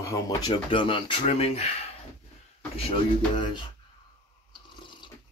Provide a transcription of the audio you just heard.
How much I've done on trimming to show you guys.